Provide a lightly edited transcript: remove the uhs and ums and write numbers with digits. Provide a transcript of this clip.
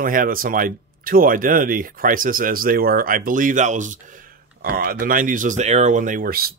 Had some tool identity crisis, as they were, I believe that was the 90s was the era when they were